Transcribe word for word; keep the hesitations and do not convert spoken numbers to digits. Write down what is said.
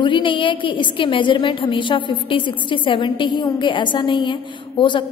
ज़रूरी नहीं है कि इसके मेजरमेंट हमेशा fifty, sixty, seventy ही होंगे, ऐसा नहीं है। हो सकता।